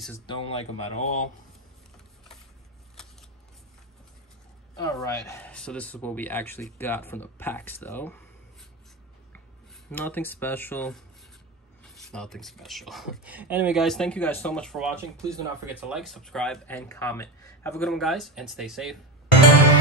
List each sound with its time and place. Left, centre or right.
0.3 s speech: centre
4.7 s speech: centre
9.8 s speech: centre